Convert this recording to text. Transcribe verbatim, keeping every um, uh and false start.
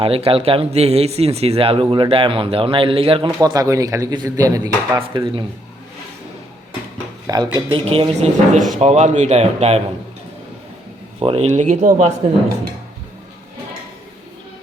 আরে কালকে আমি দেখেই চিনছি যে আলুগুলো ডায়মন্ড দেওয়া না, এর লেগে আর কোনো কথা কইনি, খালি কিছু দেন এদিকে পাঁচ কেজি নিব। কালকে দেখে আমি চিনছি যে সব আলুই ডায়মন্ড, পরে এর লেগেই তো পাঁচ কেজি নিছি।